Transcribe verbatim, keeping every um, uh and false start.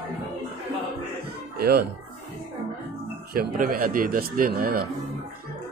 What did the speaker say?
Ayun. Siyempre may Adidas din. Ayun oh.